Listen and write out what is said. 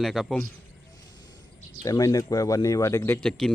เลยครับผม แต่ไม่นึกว่าวันนี้ว่าเด็กๆจะกิน